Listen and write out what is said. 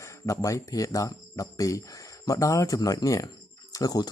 13ភាគ12។ មកដល់ចំណុចនេះ លោកគ្រូ